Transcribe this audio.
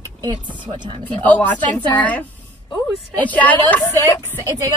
It's, what time is it? People watching Spencer. Time. Oh, It's 8:06. It's 8:06.